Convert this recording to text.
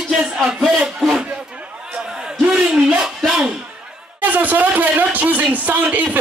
DJs are very good. During lockdown, DJs of Soroti were not using sound effects.